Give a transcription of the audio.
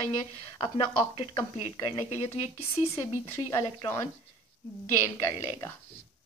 चाहिए अपना octet complete करने के लिए, तो ये किसी से भी 3 इलेक्ट्रॉन गेन कर लेगा।